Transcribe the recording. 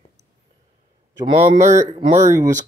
Jamal Murray was